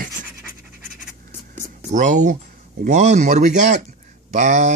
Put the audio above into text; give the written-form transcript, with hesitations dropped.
Row 1, what do we got? By